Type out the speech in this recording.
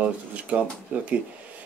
Ale to říkám taky.